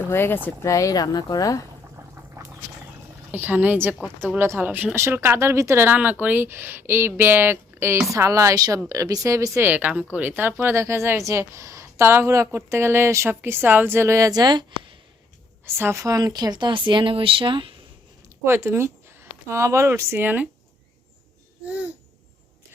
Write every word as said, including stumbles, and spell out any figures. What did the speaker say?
হয়ে গেছে প্রায় রান্না করা। এখানে যে কতগুলো থালা বাসন, আসলে কাদার ভিতরে রান্না করি, এই ব্যাগ এই থালা এসব বিছিয়ে বিছিয়ে কাম করি। তারপরে দেখা যায় যে তাড়াহুড়া করতে গেলে সব কিছু আলজেল হয়ে যায়। সাফান খেলতে আসি এনে বৈশা। কই তুমি? আবার উঠছি এনে।